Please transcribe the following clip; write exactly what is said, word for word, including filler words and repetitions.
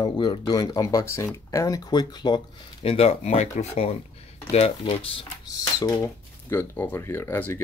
We are doing unboxing and a quick look in the microphone that looks so good over here, as you